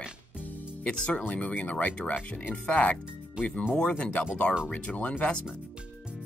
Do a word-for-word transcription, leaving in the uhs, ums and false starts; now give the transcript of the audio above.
It's certainly moving in the right direction. In fact, we've more than doubled our original investment.